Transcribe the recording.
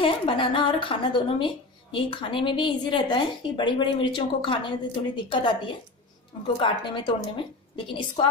है बनाना और खाना दोनों में। ये खाने में भी इजी रहता है। ये बड़ी बड़ी मिर्चों को खाने में तो थोड़ी दिक्कत आती है उनको काटने में, तोड़ने में, लेकिन इसको आप।